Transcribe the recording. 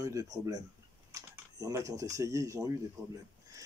Eu des problèmes. Il y en a qui ont essayé, ils ont eu des problèmes.